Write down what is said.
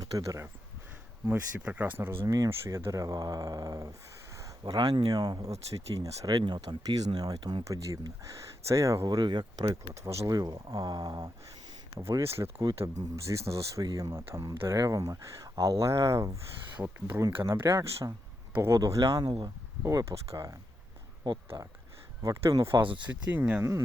Сорти дерев. Ми всі прекрасно розуміємо, що є дерева раннього цвітіння, середнього, там, пізнього і тому подібне. Це я говорив як приклад. Важливо. А ви слідкуйте, звісно, за своїми там деревами, але от брунька набрякша, погоду глянули, випускаємо. От так. В активну фазу цвітіння, ну,